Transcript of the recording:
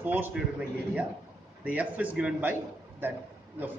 Force divided by area. The F is given by that the.